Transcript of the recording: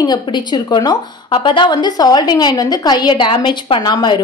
நீங்கள் பிடிச்சிருக்கணும். அப்போ தான் வந்து சால்டிங் அயன் வந்து கையை டேமேஜ் பண்ணாமல் இருக்கும்.